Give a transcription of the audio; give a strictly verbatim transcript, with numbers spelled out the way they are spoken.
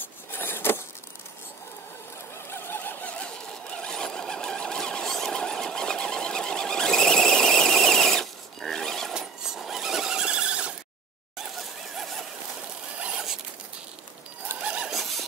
There you go.